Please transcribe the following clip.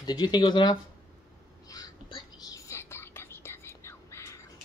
Did you think it was enough? Yeah, but he said that because he doesn't know math.